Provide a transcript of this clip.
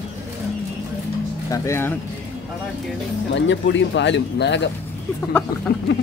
കഥയാണ്. മഞ്ഞപ്പൊടിയും പാലും നാഗം.